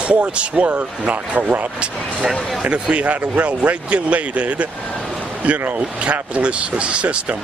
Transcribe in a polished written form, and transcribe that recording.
Courts were not corrupt, and if we had a well-regulated, capitalist system.